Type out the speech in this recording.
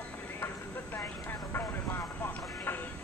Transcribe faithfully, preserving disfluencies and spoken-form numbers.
Cause I ain't had no phone in my apartment.